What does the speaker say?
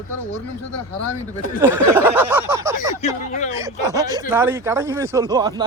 ஒரு நிமிஷத்துல ஹராமிட்டு. நாளைக்கு கடைக்கு போய் சொல்லுவான்.